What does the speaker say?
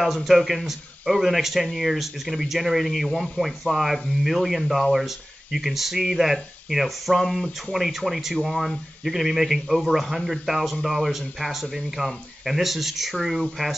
Tokens over the next 10 years is going to be generating you $1.5 million. You can see that, from 2022 on, you're going to be making over $100,000 in passive income. And this is true passive.